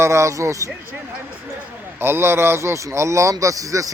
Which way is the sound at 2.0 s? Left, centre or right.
Right.